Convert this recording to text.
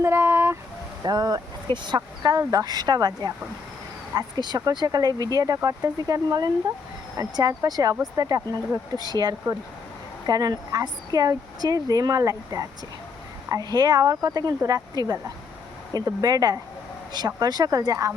বন্ধুরা, তো আজকে সকাল 10টা বাজে এখন। আজকে সকাল সকাল এই ভিডিওটা করতেছি কেন বলেন তো? আর চারপাশের অবস্থাটা আপনাদেরকে একটু শেয়ার করি, কারণ আজকে হচ্ছে রেমালাইতে আছে, আর হে আওয়ার কথা কিন্তু রাত্রিবেলা, কিন্তু বেডা সকাল সকাল যে।